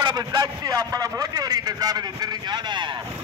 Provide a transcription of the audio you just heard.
சக்தி அம்பலம் ஓட்டி வருகின்ற சாரதி திரு ஞானம்.